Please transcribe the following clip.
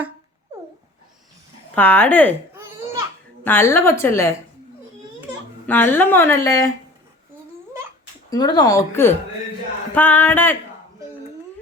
പാട്. നല്ല കൊച്ചല്ലേ, നല്ല മോനല്ലേ? ഇങ്ങോട്ട് നോക്ക്, പാടാൻ.